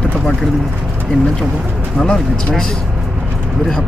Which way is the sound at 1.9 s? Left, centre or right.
Centre.